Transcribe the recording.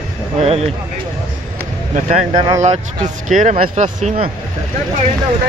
Olha ali. Nós tá ainda na lote pesqueira, mais pra cima.